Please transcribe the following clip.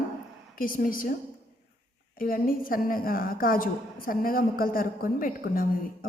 కిస్మిస్ ఇవన్నీ సన్నగా, కాజు సన్నగా ముక్కలు తరుక్కొని పెట్టుకున్నాము ఇవి.